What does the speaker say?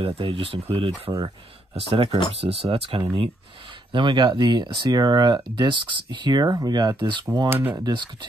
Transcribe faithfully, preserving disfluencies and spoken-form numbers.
That they just included for aesthetic purposes, so that's kind of neat. Then we got the Sierra discs here. We got disc one, disc two.